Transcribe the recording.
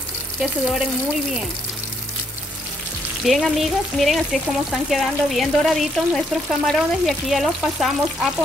Que se doren muy bien. Bien amigos, miren así es como están quedando bien doraditos nuestros camarones y aquí ya los pasamos a poner.